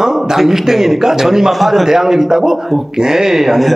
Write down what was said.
난 1등이니까 전이만 빠른 대항력 있다고? 오케이, 아니다.